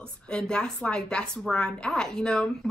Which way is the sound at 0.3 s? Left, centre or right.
Centre.